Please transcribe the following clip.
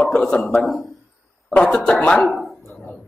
Kodok seneng. Roh cecek man.